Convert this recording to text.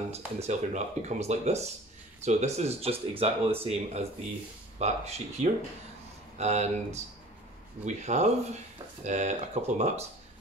In the cellophane wrap, it comes like this. So this is just exactly the same as the back sheet here. And we have a couple of maps.